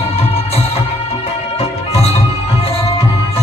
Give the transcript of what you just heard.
(no speech)